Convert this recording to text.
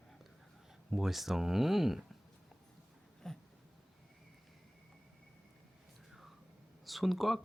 뭐 했어? 손 꽉.